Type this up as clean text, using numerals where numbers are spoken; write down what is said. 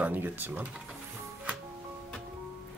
아니겠지만.